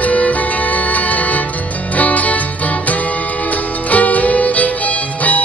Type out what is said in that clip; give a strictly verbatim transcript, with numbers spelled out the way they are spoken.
(no speech)